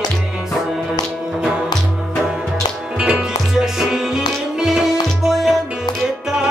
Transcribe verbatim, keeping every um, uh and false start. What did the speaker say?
کی چشینی باید.